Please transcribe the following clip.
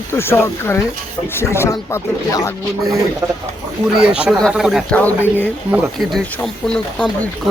সহকারে সেই শান পাথরকে আগুনে পুড়িয়ে সোজা করে টাল ভেঙে মুখ কেটে সম্পূর্ণ কমপ্লিট।